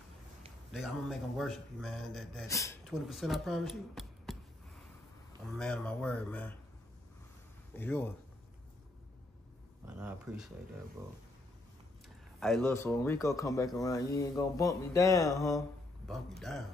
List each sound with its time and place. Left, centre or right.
0.7 s speech: centre
5.6 s speech: centre
7.7 s speech: centre
9.9 s speech: centre
12.4 s speech: centre